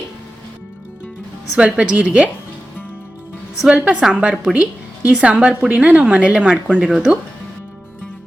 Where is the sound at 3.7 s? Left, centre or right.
Right.